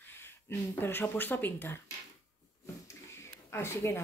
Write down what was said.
Pero se ha puesto a pintar. Así que nada.